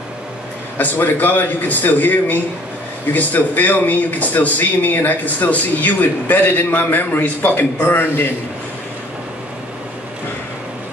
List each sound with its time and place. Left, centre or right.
0.7 s a man's voice: left